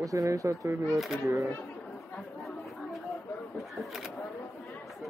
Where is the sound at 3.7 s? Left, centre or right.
Centre.